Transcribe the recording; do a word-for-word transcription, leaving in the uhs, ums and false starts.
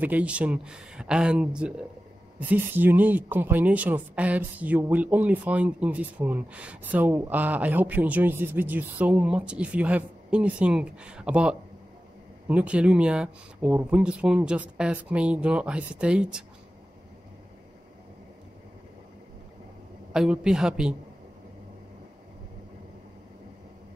Navigation and this unique combination of apps you will only find in this phone. So uh, I hope you enjoyed this video so much. If you have anything about Nokia Lumia or Windows Phone, just ask me, do not hesitate. I will be happy.